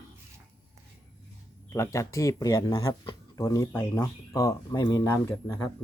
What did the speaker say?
หลังจากที่เปลี่ยนนะครับ ตัวนี้ไปเนาะก็ไม่มีน้ำหยดนะครับ